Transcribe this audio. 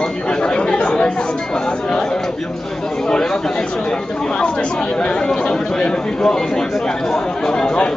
And that was a lot. Let's go to the fastest speed now because I want to get.